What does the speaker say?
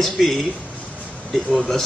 SP bus.